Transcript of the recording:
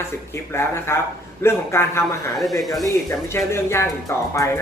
50 คลิปแล้วนะครับ เรื่องของการทำอาหารและเบเกอรี่จะไม่ใช่เรื่องยากอีกต่อไปนะ